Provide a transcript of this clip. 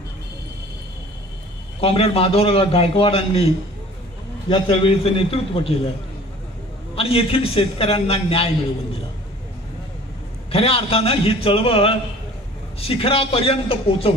Comrade Madhavrao गायकवाडांनी या चळवळीचं नेतृत्व केलं आणि येथील शेतकऱ्यांना न्याय मिळवून दिला. खऱ्या अर्थानं ही चळवळ शिखरापर्यंत पोचवली.